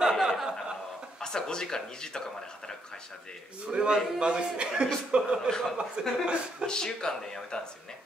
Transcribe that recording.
朝5時から2時とかまで働く会社で。それはまずいですね。 2週間で辞めたんですよね。